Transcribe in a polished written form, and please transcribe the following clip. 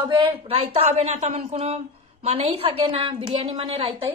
হবে, রায়তা হবে না তেমন কোনো মানেই থাকে না, বিরিয়ানি মানে রায়তাই।